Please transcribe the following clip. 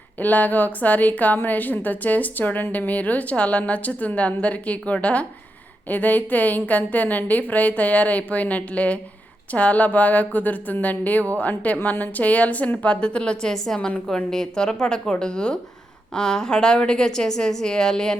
ఇలాగ ఒకసారి ఈ కాంబినేషన్తో చేసి చూడండి మీరు, చాలా నచ్చుతుంది అందరికీ కూడా. ఇదైతే ఇంకంతేనండి, ఫ్రై తయారైపోయినట్లే. చాలా బాగా కుదురుతుందండి. అంటే మనం చేయాల్సిన పద్ధతిలో చేసామనుకోండి, త్వరపడకూడదు, హడావిడిగా చేసేసేయాలి.